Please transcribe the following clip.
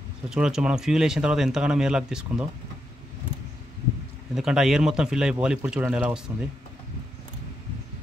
So చూడొచ్చు మనం fuel వేసిన తర్వాత ఎంతగానో ఎయిర్ లాక్ తీసుకుందో, ఎందుకంటే ఆ ఎయిర్ మొత్తం ఫిల్ అయిపోవాలి. ఇప్పుడు చూడండి ఎలా వస్తుంది.